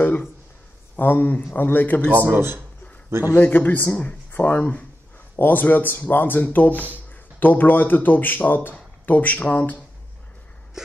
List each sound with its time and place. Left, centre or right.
0.0 s a sound: left
0.9 s speech: left
2.1 s speech: right
3.3 s speech: left